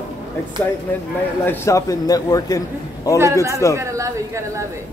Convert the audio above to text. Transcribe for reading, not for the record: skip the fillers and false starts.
Excitement, nightlife, shopping, networking, all the good stuff. You gotta love it. You gotta love it.